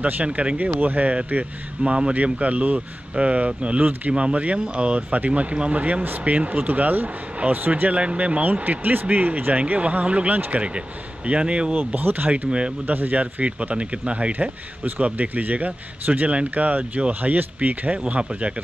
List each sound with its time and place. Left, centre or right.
0.0 s a man's voice: right
0.7 s speech: right
1.1 s a man's voice: right
2.2 s a man's voice: right
8.0 s a man's voice: right
11.8 s speech: right
12.4 s a man's voice: right
12.8 s speech: right
13.2 s a man's voice: right